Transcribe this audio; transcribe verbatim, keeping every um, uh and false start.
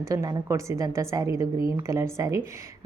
ನನಗೆ ಕೊಡಿಸಿದಂಥ ಸ್ಯಾರಿ ಇದು, green colour sari.